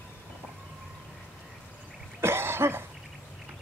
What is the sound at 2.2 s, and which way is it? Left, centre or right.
Cough, right.